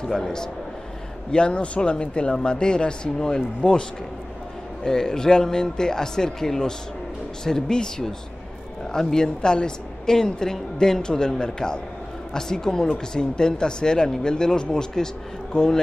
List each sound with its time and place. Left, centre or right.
0.0 s a woman's voice: centre
1.3 s speech: left
4.8 s a woman's voice: centre